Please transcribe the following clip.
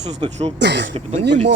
Значок є, капітан Мені поліції.